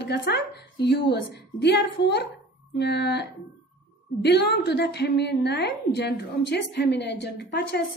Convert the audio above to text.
گژھان use. Therefore belong to the feminine gender. یِم چھِ أسۍ فیمِناین جینڈر۔ پَتہٕ چھِ اَسہِ۔